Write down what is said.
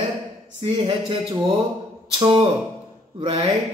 CHHO, cho. Write.